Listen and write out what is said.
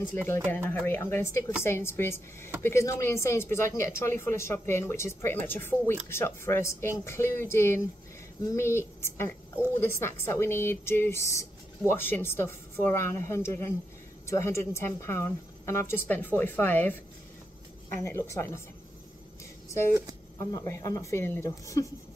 To Lidl again in a hurry. I'm going to stick with Sainsbury's because normally in Sainsbury's I can get a trolley full of shopping, which is pretty much a full week shop for us, including meat and all the snacks that we need, juice, washing stuff, for around 100 to £110, and I've just spent 45 and it looks like nothing. So I'm not feeling Lidl.